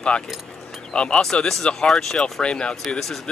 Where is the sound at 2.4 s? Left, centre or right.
Left.